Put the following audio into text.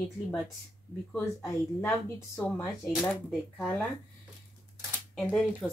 But because I loved it so much, I loved the color, and then it was.